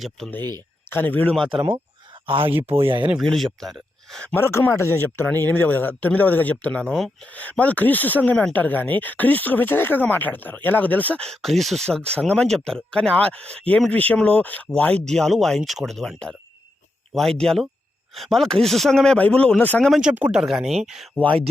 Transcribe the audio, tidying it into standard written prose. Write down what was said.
చెప్తుంది, కానీ వీళ్ళు మాత్రము ఆగిపోయాయని వీళ్ళు చెప్తారు. మరొక మాట నేను చెప్తున్నాను, ఎనిమిదవదిగా తొమ్మిదవదిగా చెప్తున్నాను. మాది క్రీస్తు సంఘమే అంటారు, కానీ క్రీస్తుకు వ్యతిరేకంగా మాట్లాడతారు. ఎలాగో తెలుసా? క్రీస్తు సంఘం అని చెప్తారు, కానీ ఏమిటి విషయంలో వాయిద్యాలు వాయించకూడదు అంటారు. వాయిద్యాలు మళ్ళీ క్రీస్తు సంఘమే, బైబిల్లో ఉన్న సంఘం అని చెప్పుకుంటారు, కానీ వాయిద్యాలు.